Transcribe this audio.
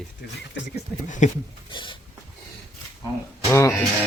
हाँ।